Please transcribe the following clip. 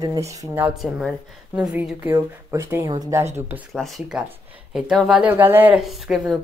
Nesse final de semana, no vídeo que eu postei ontem das duplas classificadas. Então valeu, galera, se inscreva no